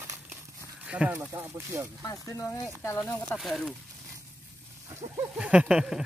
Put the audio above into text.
Tenang Mas, apa sih aku? Mas Din wonge calonnya wong Kota Baru.